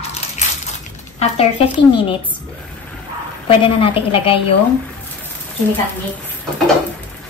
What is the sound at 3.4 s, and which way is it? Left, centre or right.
Speech, centre.